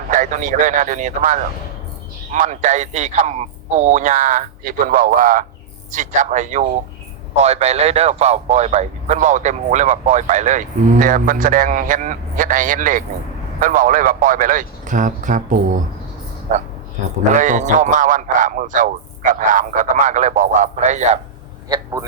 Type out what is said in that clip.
ใจตัวนี้เลยนะ เดี๋ยวนี้อาตมามั่นใจที่คำปู่ย่าที่เพิ่นเว้าว่าสิจับให้อยู่ ปล่อยไปเลยเด้อ ฟ้าวปล่อยไป เพิ่นเว้าเต็มหูเลยว่าปล่อยไปเลย แต่เพิ่นแสดงเห็น เฮ็ดให้เห็นเลขนี่ เพิ่นเว้าเลยว่าปล่อยไปเลย ครับ ครับปู่ ครับ ครับผม ก็เลยโยมมาวันพระมื้อเช้าก็ถาม อาตมาก็เลยบอกว่าผู้ใดอยากเฮ็ดบุญ